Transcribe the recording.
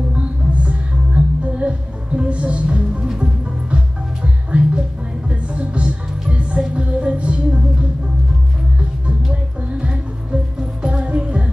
Once under pieces blue. I kept my distance, 'cause I know that you don't like when I'm with nobody.